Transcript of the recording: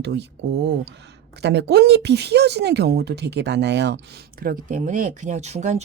있고, 그 다음에 꽃잎이 휘어지는 경우도 되게 많아요. 그렇기 때문에 그냥 중간.